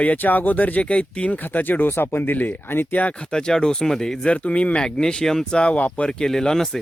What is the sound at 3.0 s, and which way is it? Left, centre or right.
Speech, left.